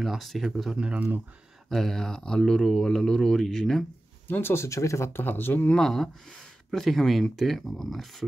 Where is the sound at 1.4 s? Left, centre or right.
Centre.